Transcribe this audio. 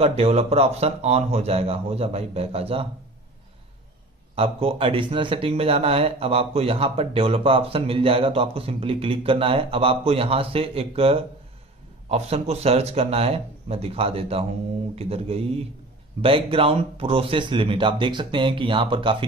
Developer option on हो जाएगा। हो जा भाई, बैक आ जा। आपको एडिशनल सेटिंग में जाना है। अब आपको यहाँ पर डेवलपर ऑप्शन मिल जाएगा तो आपको सिंपली क्लिक करना है। अब आपको यहाँ से एक ऑप्शन को सर्च करना है, मैं दिखा देता हूँ किधर गई, background process limit. आप देख सकते हैं कि यहाँ पर काफी